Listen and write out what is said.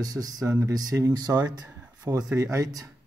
This is the receiving side, 438.